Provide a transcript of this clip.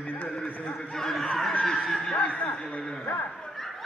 Медали весовой категории свыше 70 килограммов.